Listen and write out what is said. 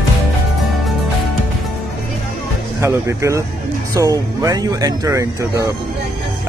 Hello people. So when you enter into the